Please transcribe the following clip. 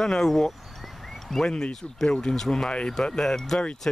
Don't know when these buildings were made, but they're very